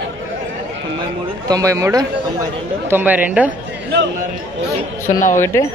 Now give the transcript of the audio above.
93 92 01.